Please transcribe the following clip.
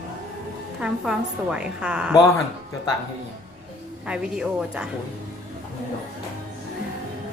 ทำความสวยค่ะ บ่หันจะตั้งให้อีหยัง ถ่ายวิดีโอจ้ะ โอ้ย